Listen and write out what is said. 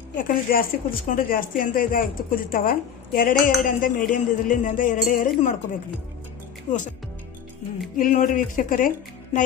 ಯಾಕಂದ್ರೆ ಜಾಸ್ತಿ ಕುದಿಸ್ಕೊಂಡು ಜಾಸ್ತಿ ಅಂತ ಇದಾಗ್ತು ಕುದಿತಾವ. ಎರಡೇ ಎರಡು ಅಂದ ಮೀಡಿಯಮ್ ಇದ್ರಲ್ಲಿಂದ ಅಂದ ಎರಡೇ ಎರಡು ಇದು ಮಾಡ್ಕೋಬೇಕು ರೀ. ಇಲ್ಲಿ ನೋಡಿರಿ ವೀಕ್ಷಕರೇ, ನಾ.